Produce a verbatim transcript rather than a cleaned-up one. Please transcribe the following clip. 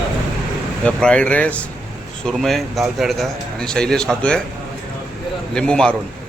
Fried rice, सुरमई, दाल तडका आणि शैलेश खातोय लिंबू मारून.